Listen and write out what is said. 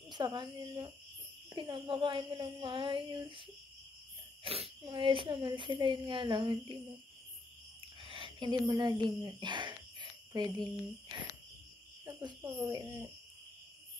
Sa kanila. Pinapakain mo ng maayos. Maayos naman sila, yun nga lang, hindi mo laging pwedeng tapos pag-uwi mo.